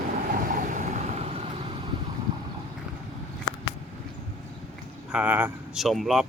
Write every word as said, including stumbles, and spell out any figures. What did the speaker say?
พาชมรอบ